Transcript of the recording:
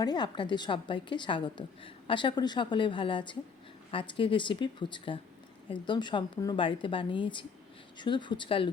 আপনাদের সবাইকে স্বাগত। আশা করি সকলে ভালো আছেন। আজকের রেসিপি ফুচকা, একদম সম্পূর্ণ বাড়িতে বানিয়েছি। শুধু ফুচকার।